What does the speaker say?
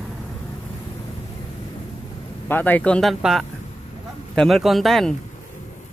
Pak, tai konten, Pak. Damel konten.